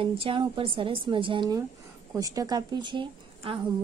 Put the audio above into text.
95 પર સરસ મજાનું કોષ્ટક આપ્યું છે. આ હોમવર્ક.